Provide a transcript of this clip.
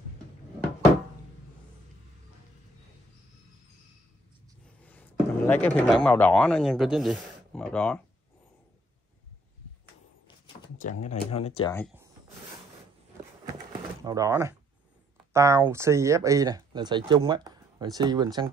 Mình lấy cái phiên bản màu đỏ nữa nha cô chú anh chị, màu đỏ. Chặn cái này thôi nó chạy. Màu đỏ nè, tao CFI nè là xài chung á, rồi C bình xăng.